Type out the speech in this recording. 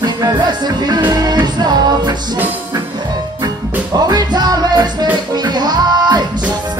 In your recipe is love. Oh, it always make me high.